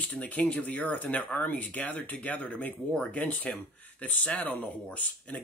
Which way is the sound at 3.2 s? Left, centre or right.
Left.